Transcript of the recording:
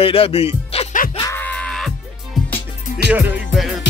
That beat. Yeah, he back there.